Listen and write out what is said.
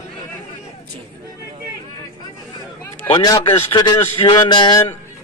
Konyak Students Union.